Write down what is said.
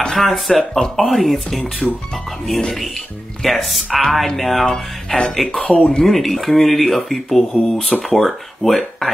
Concept of audience into a community. Yes, I now have a COLLMunity, community of people who support what I